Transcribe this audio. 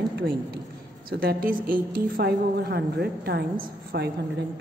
So that is 85 over 100 times 520.